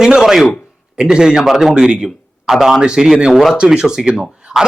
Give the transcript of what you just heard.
നിങ്ങൾ പറയൂ, എന്റെ ശരി ഞാൻ പറഞ്ഞുകൊണ്ടിരിക്കും. അതാണ് ശരിയെന്ന് ഞാൻ ഉറച്ചു വിശ്വസിക്കുന്നു.